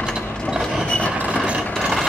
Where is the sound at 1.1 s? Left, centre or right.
Right.